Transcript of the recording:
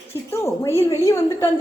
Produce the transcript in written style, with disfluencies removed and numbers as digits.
சித்து மயில் வெளியே வந்துட்டான்.